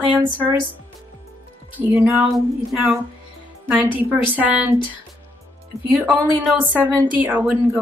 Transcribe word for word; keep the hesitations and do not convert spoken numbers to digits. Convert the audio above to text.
Answers. You know, you know, ninety percent. If you only know seventy, I wouldn't go.